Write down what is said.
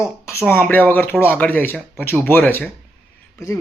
કશું સાંભળ્યા વગર થોડો આગળ જાય છે, પછી ઊભો રહે છે, પછી.